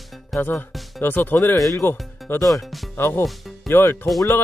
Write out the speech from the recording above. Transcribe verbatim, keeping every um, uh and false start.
다섯, 여섯, 더 내려가. 일곱, 여덟, 아홉, 열. 더 올라가.